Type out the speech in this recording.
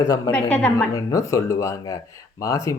பெட்டதம்மன் சொல்லுவாங்க. மாசி.